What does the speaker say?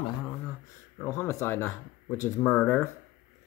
Homicide, which is murder.